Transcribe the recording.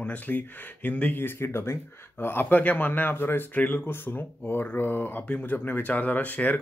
Honestly Hindi की इसकी dubbing. आपका क्या मानना है? आप ज़रा इस ट्रेलर को सुनो और आप भी मुझे अपने विचार ज़रा शेयर।